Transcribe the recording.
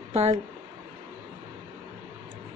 बाद।